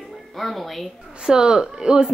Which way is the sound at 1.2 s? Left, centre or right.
Centre.